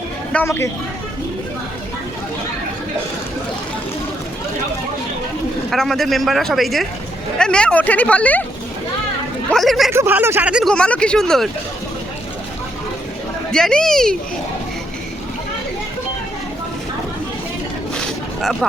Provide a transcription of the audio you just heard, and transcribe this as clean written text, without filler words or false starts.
দাও আমাকে। আর আমাদের মেম্বাররা সব এই যে। এ মেয়ে ওঠেনি পারলি? পারলির মেয়ে খুব ভালো, সারাদিন ঘুমালো কি সুন্দর। জেনি।